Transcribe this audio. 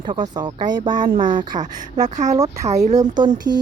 ธกสใกล้บ้านมาค่ะ ราคารถไถเริ่มต้นที่